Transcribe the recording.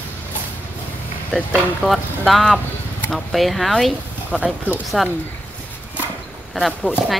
ទៅទិញគាត់10ដល់ពេលហើយគាត់ឲ្យភ្លក់សិនគាត់ថាភ្លក់ឆ្ងាញ់។